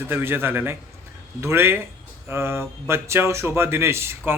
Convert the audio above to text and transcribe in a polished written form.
तिथं विजय झालेला आहे. धुळे बच्चाव शोभा दिनेश.